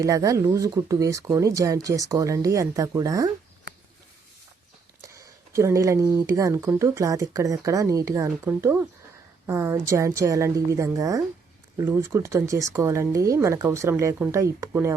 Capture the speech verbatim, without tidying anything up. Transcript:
ఇలాగా లూజు కుట్టు వేసుకొని జాయింట్ చేసుకోవాలండి అంతా కూడా. చూడండి, ఇలా నీట్గా అనుకుంటూ క్లాత్ ఎక్కడిదక్కడ నీట్గా అనుకుంటూ జాయింట్ చేయాలండి. ఈ విధంగా లూజ్ కుట్టుతో చేసుకోవాలండి, మనకు అవసరం లేకుండా ఇప్పుకునే.